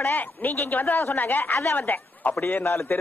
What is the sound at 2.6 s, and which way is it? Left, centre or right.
Speech, left.